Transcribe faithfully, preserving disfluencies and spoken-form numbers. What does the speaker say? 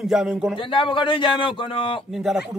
Jamen kono. Tenda buka dun jamen kono. Nin tara kutu.